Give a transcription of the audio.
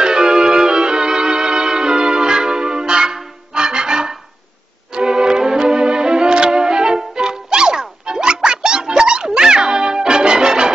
Dale, look what he's doing now!